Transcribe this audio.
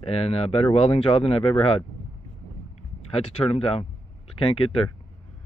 And a better welding job than I've ever had. Had to turn them down. Can't get there.